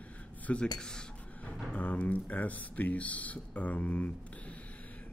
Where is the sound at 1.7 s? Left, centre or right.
Left.